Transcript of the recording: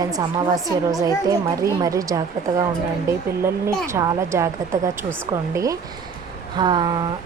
అమావాస్య రోజు అయితే మరీ మరీ జాగ్రత్తగా ఉండండి. పిల్లల్ని చాలా జాగ్రత్తగా చూసుకోండి.